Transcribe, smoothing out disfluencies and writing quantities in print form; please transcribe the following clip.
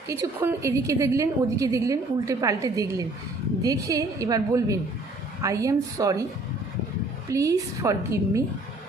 কিছুক্ষণ এদিকে দেখলেন, ওদিকে দেখলেন, উল্টে পাল্টে দেখলেন, দেখে এবার বলবেন, "I am sorry, please forgive me."